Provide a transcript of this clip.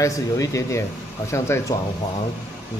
开始有一点点好像在转黄。